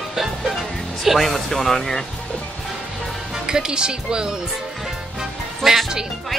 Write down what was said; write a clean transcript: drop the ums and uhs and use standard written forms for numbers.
Explain what's going on here. Cookie sheet wounds. Matching.